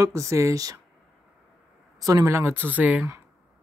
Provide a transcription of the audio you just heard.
Rücken sehe ich. Ist doch nicht mehr lange zu sehen.